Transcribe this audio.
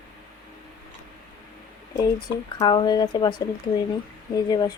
এই যে খাওয়া হয়ে গেছে, বাসনটা ধুয়ে নিই। এই যে বাসন।